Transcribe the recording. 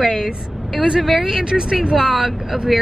Anyways, it was a very interesting vlog, a very